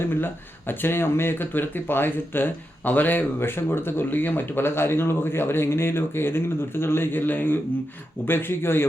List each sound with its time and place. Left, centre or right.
0.0 s speech: left